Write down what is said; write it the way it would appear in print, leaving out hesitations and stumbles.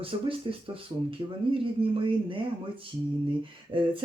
Особисті стосунки, вони, рідні мої, не емоційні. Це